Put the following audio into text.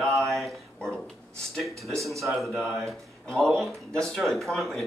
Die, or it'll stick to this inside of the die. And while it won't necessarily permanently